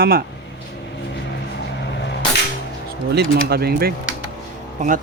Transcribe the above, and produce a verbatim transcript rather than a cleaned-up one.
Tama. Solid mga kabengbeng. Pangat.